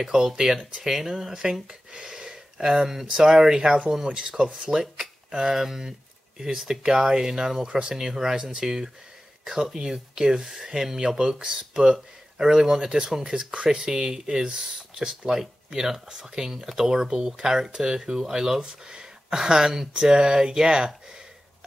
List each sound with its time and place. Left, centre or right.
0.0 s speech: centre
2.0 s a sound: centre
2.9 s speech: centre
13.4 s speech: right